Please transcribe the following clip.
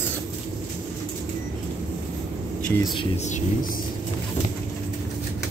Cheese, cheese, cheese.